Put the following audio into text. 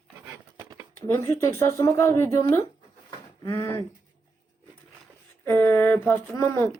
Benim şu Texas Smokehouse videomda pastırma mı?